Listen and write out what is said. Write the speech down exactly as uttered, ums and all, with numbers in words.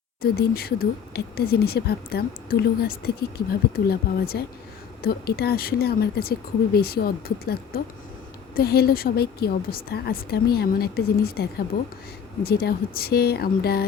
তো দিন শুধু একটা জিনিসে ভাবতাম, তুলো গাছ থেকে কিভাবে তুলা পাওয়া যায়। তো এটা আসলে আমার কাছে খুবই বেশি অদ্ভুত লাগতো। তো হ্যালো সবাই, কি অবস্থা? আজকে আমি এমন একটা জিনিস দেখাবো যেটা হচ্ছে আমরা।